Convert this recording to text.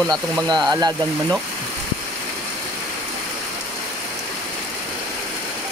Atong mga alagang manok.